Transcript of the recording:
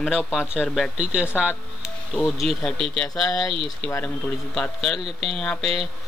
Camera और 5000 battery के साथ। तो G30 कैसा है ये इसके बारे में थोड़ी सी बात कर लेते हैं यहाँ पे।